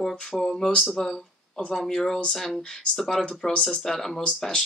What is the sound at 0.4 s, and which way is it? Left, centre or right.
Speech, centre.